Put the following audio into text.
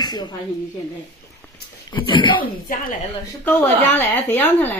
我发现你现在，人家到你家来了，是到我家来，谁让他来？